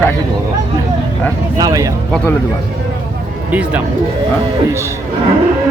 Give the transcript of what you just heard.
80 দেবো। হ্যাঁ। না ভাইয়া। কত হলে দেবো? 20 দাম। হ্যাঁ? 20।